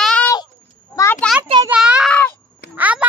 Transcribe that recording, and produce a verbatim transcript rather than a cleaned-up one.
Bye.